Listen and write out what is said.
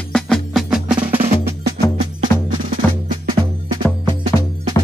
(no speech)